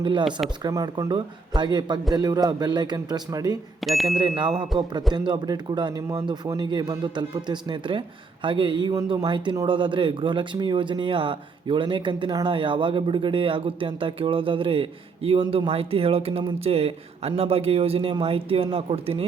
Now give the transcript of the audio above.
ಇಲ್ಲ ಸಬ್ಸ್ಕ್ರೈಬ್ ಮಾಡಿಕೊಂಡು ಹಾಗೆ ಪಕ್ಕದಲ್ಲಿರೋ bell icon press ಮಾಡಿ. ಯಾಕೆಂದರೆ ನಾವು ಹಾಕೋ ಪ್ರತಿಯೊಂದು ಅಪ್ಡೇಟ್ ಕೂಡ ನಿಮ್ಮ ಒಂದು ಫೋನಿಗೆ ಬಂದು ತಲುಪುತ್ತೆ ಸ್ನೇಹಿತರೆ. ಹಾಗೆ ಈ ಒಂದು ಮಾಹಿತಿ ನೋಡೋದಾದರೆ, ಗೃಹಲಕ್ಷ್ಮಿ ಯೋಜನೆಯ 7ನೇ ಕಂತಿನ ಹಣ ಯಾವಾಗ ಬಿಡುಗಡೆ ಆಗುತ್ತೆ ಅಂತ ಕೇಳೋದಾದರೆ, ಈ ಒಂದು ಮಾಹಿತಿ ಹೇಳೋಕ್ಕಿಂತ ಮುಂಚೆ ಅನ್ನಭಾಗ್ಯ ಯೋಜನೆಯ ಮಾಹಿತಿಯನ್ನು ಕೊಡ್ತೀನಿ.